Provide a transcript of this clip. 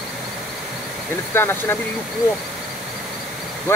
You understand? I shouldn't be lukewarm. Go